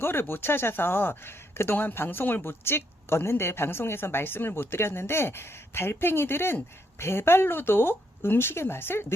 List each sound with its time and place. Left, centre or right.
0.0 s speech: left